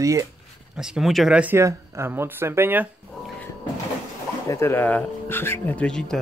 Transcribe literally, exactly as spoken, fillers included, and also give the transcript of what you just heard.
Así que muchas gracias a Motos Empeña. Esta es la estrellita.